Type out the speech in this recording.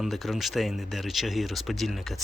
Де кронштейни, де рычаги розподільника.